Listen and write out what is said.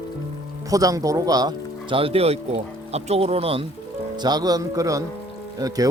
포장도로가 잘 되어 있고 앞쪽으로는 작은 그런.